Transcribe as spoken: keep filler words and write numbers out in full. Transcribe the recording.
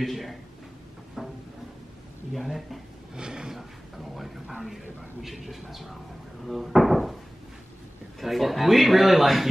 Chair. You got it? Okay. I don't like him. I don't either, but we should just mess around with him. Can I get We really like you.